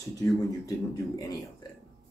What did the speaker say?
To do when you didn't do any of it.